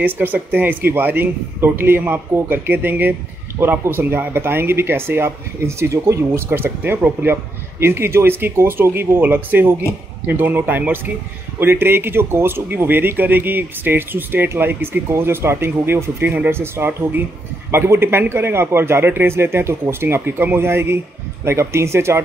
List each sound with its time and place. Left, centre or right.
0.0 s a man's voice: right